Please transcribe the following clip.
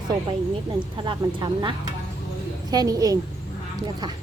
โซไปอีกนิดนึงถ้ารากมันช้ำนะ แค่นี้เอง เนี่ยค่ะ